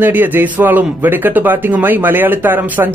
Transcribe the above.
നേടിയ ജയ്സ്വാളും വെടിക്കെട്ട് ബാറ്റിംഗുമായി മലയാളി താരം സഞ്ജു.